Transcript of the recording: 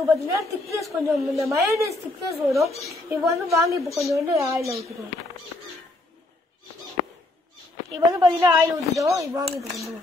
பார்த்தீங்கன்னா திக்னஸ் கொஞ்சம் இந்த மயோனைஸ் திக்னஸ் வரும். இப்போ வந்து வாங்கி இப்போ கொஞ்சம் வந்து ஆயில் ஊற்றிடுவோம். இப்போ வந்து பார்த்தீங்கன்னா ஆயில் ஊற்றிட்டோம். இப்போ வாங்கி இப்போ கொண்டு.